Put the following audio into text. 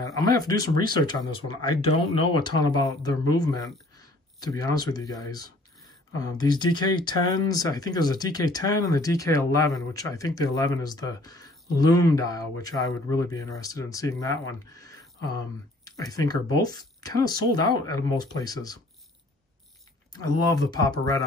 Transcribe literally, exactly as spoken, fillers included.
I might have to do some research on this one. I don't know a ton about their movement, to be honest with you guys. Um, these D K tens, I think there's a D K ten and the D K eleven, which I think the eleven is the loom dial, which I would really be interested in seeing that one. Um, I think are both kind of sold out at most places. I love the Paparetta.